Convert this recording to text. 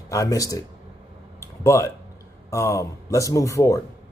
I missed it. But let's move forward.